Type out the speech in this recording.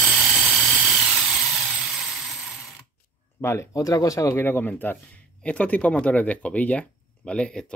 Vale, otra cosa que os quiero comentar. Estos tipos de motores de escobilla, ¿vale?